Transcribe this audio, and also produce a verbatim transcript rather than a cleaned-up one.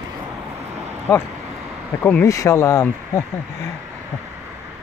Ach, daar komt Michel aan.